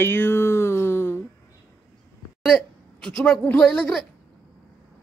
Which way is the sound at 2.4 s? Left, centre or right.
Centre.